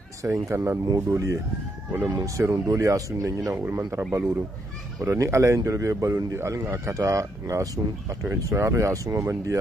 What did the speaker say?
Sayin kaŋ na moo doolu ye, wo le mu seruŋ doolu ye a suŋ ne ɲinaŋ, wolu maŋ tara baluuriŋ. Woto niŋ Ala ye ntelu bee balundi, ali ŋa a kata, ŋa a suŋ, a to, soɲaa to ye a suŋo maŋ diyaa.